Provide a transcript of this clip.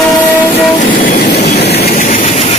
(no speech)